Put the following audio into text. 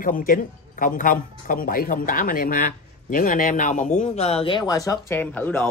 09 00 0708 anh em ha. Những anh em nào mà muốn ghé qua shop xem thử đồ.